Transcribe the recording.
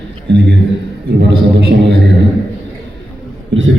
എനിക്ക് ഒരുപാട് സന്തോഷമുള്ള കാര്യമാണ്. ഒരു സിനിമ.